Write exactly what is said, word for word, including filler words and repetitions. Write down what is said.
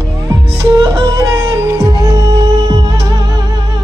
Giữa đêm.